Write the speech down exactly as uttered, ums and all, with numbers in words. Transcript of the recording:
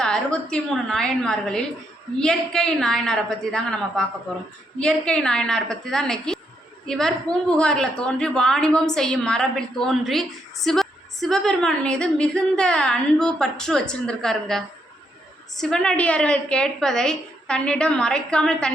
அறுபத்தி மூணு நாயன்மார்களில் இயற்கை நாயனாரை பற்றி தாங்க நம்ம பார்க்க போகிறோம். இயற்கை நாயனார் பற்றி தான் இன்னைக்கு. இவர் பூம்புகாரில் தோன்றி வாணிபம் செய்யும் மரபில் தோன்றி சிவ சிவபெருமான் மீது மிகுந்த அன்பு பற்று வச்சிருந்திருக்காருங்க. சிவனடியார்கள் கேட்பதை தன்னிடம் மறைக்காமல் தன்.